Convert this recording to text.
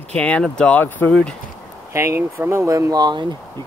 Can of dog food hanging from a limb line.